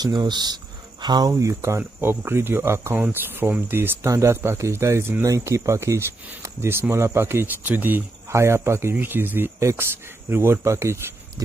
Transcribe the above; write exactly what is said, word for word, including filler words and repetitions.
Us how you can upgrade your account from the standard package, that is the nine K package, the smaller package, to the higher package, which is the X reward package. The